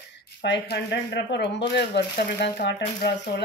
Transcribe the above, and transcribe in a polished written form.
500ன்றப்போ ரொம்பவே ஒர்த்தபிள் தான் காட்டன் ப்ராசோவில்.